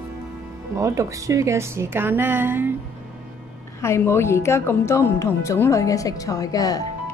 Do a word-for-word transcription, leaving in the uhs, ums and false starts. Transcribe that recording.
我讀書嘅時間呢，係冇而家咁多唔同種類嘅食材嘅。